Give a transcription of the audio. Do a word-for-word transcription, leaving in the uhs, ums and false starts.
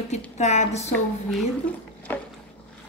Que tá dissolvido.